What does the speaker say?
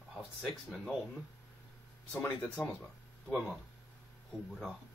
Haft sex med någon som man inte är tillsammans med, då är man hora.